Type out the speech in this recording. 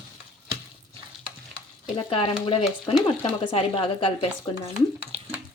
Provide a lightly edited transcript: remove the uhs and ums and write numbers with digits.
ఇలా కారం కూడా వేసుకొని మొత్తం ఒకసారి బాగా కలిపేసుకుందాము.